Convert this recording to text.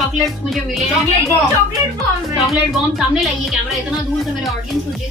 Chocolates मुझे मिले हैं। Chocolate bomb. Chocolate bomb सामने लाइए कैमरा, इतना दूर से मेरे ऑडियंस को।